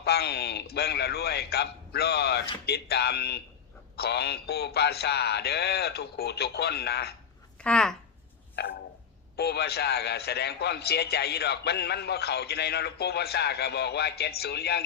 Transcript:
ฟังเบิ่งละรวยกับรอติดตามของปู่ปราสาเด้อทุกคู่ทุกคนนะ ค่ะ ปู่ปราสาก็แสดงความเสียใจอยู่ดอกมันบ่เข้าจังไดเนาะปู่ปราสาก็บอกว่า70อย่าง